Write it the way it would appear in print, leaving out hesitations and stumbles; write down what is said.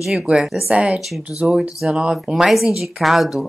Digo é 17, 18, 19. O mais indicado